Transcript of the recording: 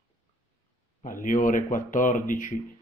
Alle ore 14.